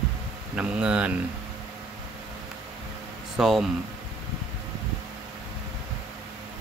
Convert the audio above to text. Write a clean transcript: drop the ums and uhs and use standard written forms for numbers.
น้ำเงิน ส้ม